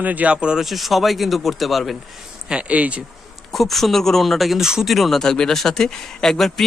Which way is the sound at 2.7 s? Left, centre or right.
Right.